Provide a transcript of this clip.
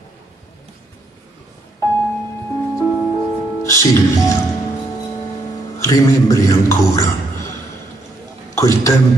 Silvia, rimembri ancora quel tempo.